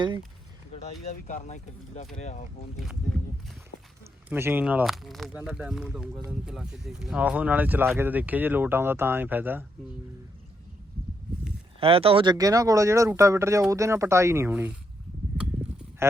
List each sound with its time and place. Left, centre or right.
1.0 s speech: left
4.3 s speech: centre
11.8 s speech: centre